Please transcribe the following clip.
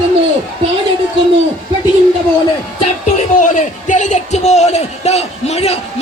പാഞ്ഞെടുക്കുന്നു, വെടിയുണ്ട പോലെ, ചട്ടുളി പോലെ, ജലജറ്റ് പോലെ. മഴ.